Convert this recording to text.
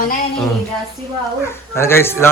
അങ്ങനെ ഗൈസ്, ഇതാണ്.